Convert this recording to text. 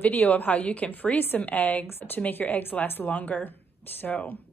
Video of how you can freeze some eggs to make your eggs last longer. So.